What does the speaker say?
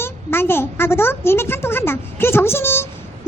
만세하고도 일맥상통한다. 그 정신이.